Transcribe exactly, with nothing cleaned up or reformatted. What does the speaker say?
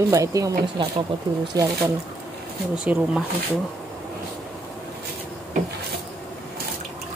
Mbak Iti ngomong nggak apa-apa diurusi, aku kan ngurusi rumah itu.